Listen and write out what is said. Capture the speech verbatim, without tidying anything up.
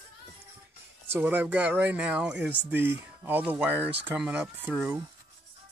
So what I've got right now is the all the wires coming up through.